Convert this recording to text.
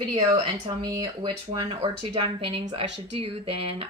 Video and tell me which one or two diamond paintings I should do, then